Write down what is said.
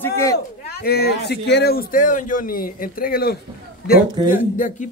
Así que si quiere usted, don Johnny, entréguelo de aquí.